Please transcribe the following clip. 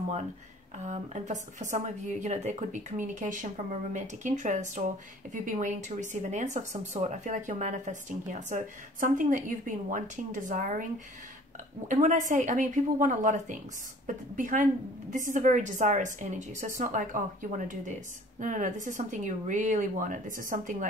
And for some of you, there could be communication from a romantic interest, or if you've been waiting to receive an answer of some sort, I feel like you're manifesting here. So something that you've been wanting, desiring. And when I say, I mean, people want a lot of things, but behind this is a very desirous energy. So it's not like, oh, you want to do this. No, no, no. This is something you really wanted. This is something like